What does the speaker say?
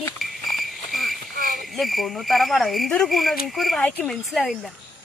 വലിയ ഗുണ തറവാടാ. എന്തൊരു ഗുണം, എനിക്കൊരു വായിക്ക് മനസ്സിലാവില്ല.